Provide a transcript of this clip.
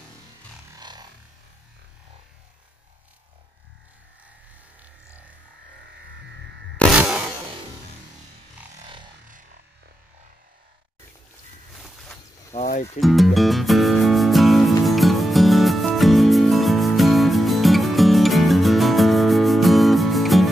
हाँ, ठीक है।